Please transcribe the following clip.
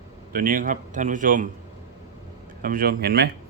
ตัวนี้ครับท่านผู้ชม ท่านผู้ชมเห็นไหม